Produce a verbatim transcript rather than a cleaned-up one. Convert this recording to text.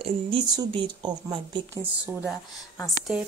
A little bit of my baking soda and stir.